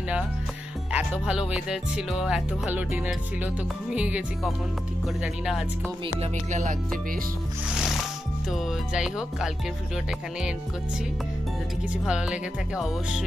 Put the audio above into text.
না, এত ভালো ওয়েদার ছিল, এত ভালো ডিনার ছিল, তো ঘুমিয়ে গেছি কখন ঠিক করে জানি না। আজকেও মেঘলা মেঘলা লাগছে বেশ। তো যাই হোক, কালকের ভিডিওটা এখানে এন্ড করছি। যদি কিছু ভালো লেগে থাকে অবশ্যই।